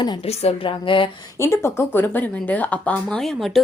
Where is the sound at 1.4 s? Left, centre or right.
Left.